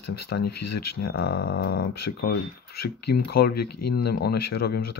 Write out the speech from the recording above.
Jestem w stanie fizycznie, a przy kimkolwiek innym one się robią, że tak.